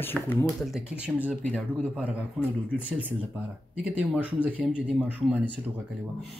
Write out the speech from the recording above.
شي کولمو ته، هلته کلشیم جذب کوي د هډوکو دپاره، غاښونو، د وجود cell دپاره. دې کې ته یو ماشوم زه ښیم چې دې ماشوم باندې څه ټوکه کړې وه.